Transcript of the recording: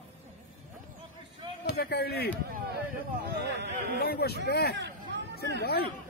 Ô, Zé Carlinhos! Não vai em Guaxupé? Você não vai?